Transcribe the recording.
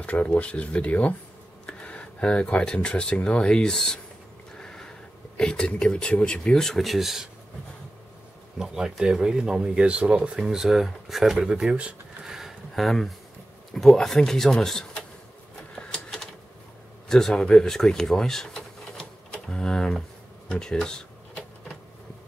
After I'd watched his video. Quite interesting though. He didn't give it too much abuse, which is not like Dave really. Normally he gives a lot of things a fair bit of abuse. But I think he's honest. He does have a bit of a squeaky voice, which is